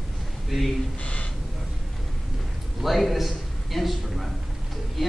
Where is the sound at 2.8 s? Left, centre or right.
Centre.